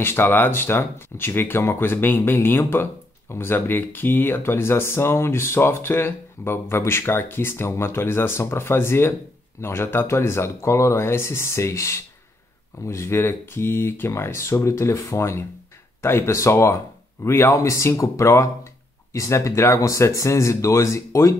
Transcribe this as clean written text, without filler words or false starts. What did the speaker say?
Instalados, tá? A gente vê que é uma coisa bem, bem limpa. Vamos abrir aqui, atualização de software. Vai buscar aqui se tem alguma atualização para fazer. Não, já está atualizado. ColorOS 6. Vamos ver aqui o que mais. Sobre o telefone. Tá aí, pessoal, ó. Realme 5 Pro, Snapdragon 712, 8